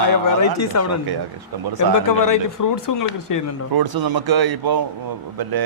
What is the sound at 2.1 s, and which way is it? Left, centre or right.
Speech, left.